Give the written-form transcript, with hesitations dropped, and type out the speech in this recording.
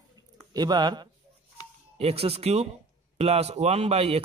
এবার x cube plus one by x।